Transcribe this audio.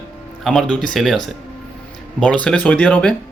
আমার দুটি ছেলে আছে। বড় ছেলে সৌদি আরবে।